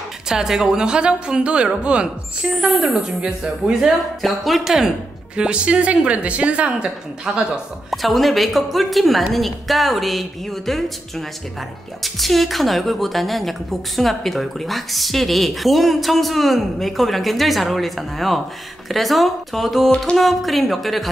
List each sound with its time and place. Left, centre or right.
0.3 s speech: centre
4.2 s speech: centre
7.9 s a woman's voice: centre